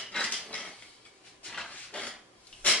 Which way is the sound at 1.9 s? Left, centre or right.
Left.